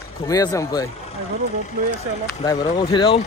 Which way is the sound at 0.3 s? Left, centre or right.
Centre.